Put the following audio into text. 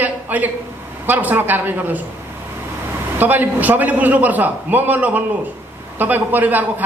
अहिले करप्सनमा कारवाही गर्दैछु। तपाईँले सबैले बुझ्नुपर्छ, म नभन्नुहोस्, तपाईँको परिवारको।